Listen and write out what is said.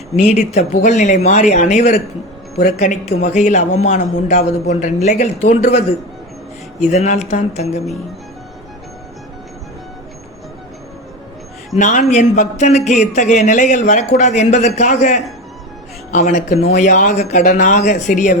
நீடித்த புகழ்நிலை மாறி அனைவருக்கும் புறக்கணிக்கும் வகையில் அவமானம் உண்டாவது போன்ற நிலைகள் தோன்றுவது இதனால் தான் தங்கமே. நான் என் பக்தனுக்கு இத்தகைய நிலைகள் வரக்கூடாது என்பதற்காக அவனுக்கு நோயாக, கடனாக, சிறிய